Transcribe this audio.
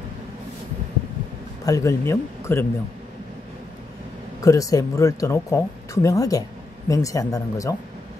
발글명, 그릇명. 그릇에 물을 떠놓고 투명하게 맹세한다는 거죠.